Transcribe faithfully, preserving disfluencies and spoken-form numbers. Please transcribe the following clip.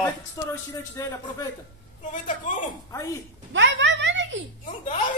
Aproveita que estourou o estirante dele, aproveita. Aproveita como? Aí. Vai, vai, vai, neguinho. Não dá,